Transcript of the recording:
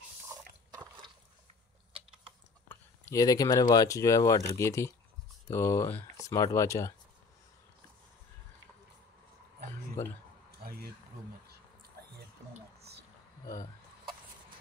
ये देखिए, मैंने वॉच जो है वो ऑर्डर की थी, तो स्मार्ट वॉच है। i8 Pro Max। हाँ।